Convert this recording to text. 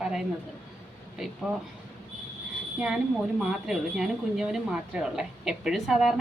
പറയുന്നത്. അപ്പോൾ ഇപ്പോൾ ഞാനും മോനും മാത്രമേ ഉള്ളൂ, ഞാനും കുഞ്ഞവനും മാത്രമേ ഉള്ളേ. എപ്പോഴും സാധാരണ.